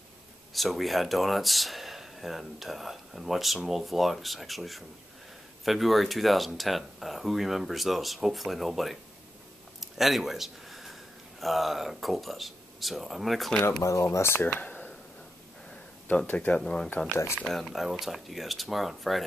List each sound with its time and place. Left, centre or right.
0.5 s speech: centre
13.7 s speech: left
14.1 s speech: left
14.4 s speech: left
16.3 s speech: centre